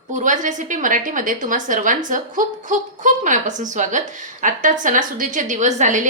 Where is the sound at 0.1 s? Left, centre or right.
Right.